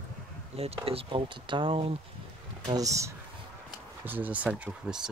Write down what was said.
Lid is bolted down, as this is essential for this